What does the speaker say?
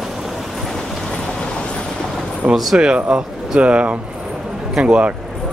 Jag måste säga att jag kan gå här.